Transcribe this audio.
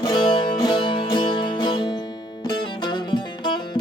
(no speech)